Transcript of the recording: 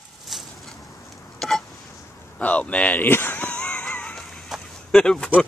Oh man. Poor